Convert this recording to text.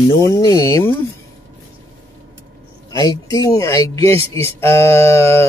No name. I think, I guess is.